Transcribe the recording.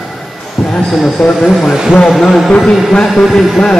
Pass on the start finish line, 12-9, 13 flat, 13 flat.